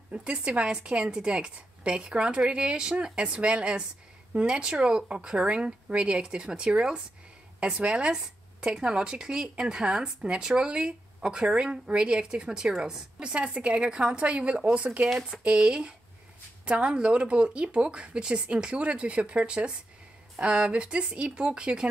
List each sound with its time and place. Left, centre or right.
0.1 s speech: right